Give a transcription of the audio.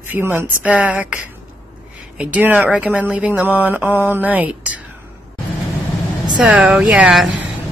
A few months back. I do not recommend leaving them on all night. So, yeah.